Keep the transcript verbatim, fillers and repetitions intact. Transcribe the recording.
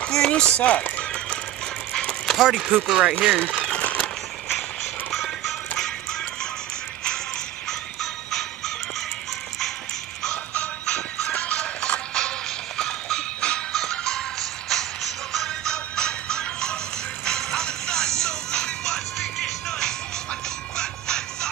Man, you suck. Party pooper right here.